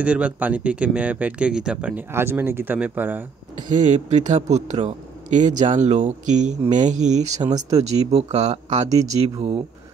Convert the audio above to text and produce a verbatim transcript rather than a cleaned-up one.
देर बाद पानी पी के मैं बैठ गया गीता पढ़ने। आज मैंने गीता में पढ़ा, हे पृथा पुत्र, ये जान लो कि मैं ही समस्त जीवों का आदि जीव हूँ।